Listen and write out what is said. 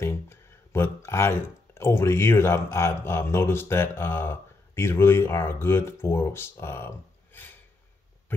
But over the years, I've noticed that these really are good for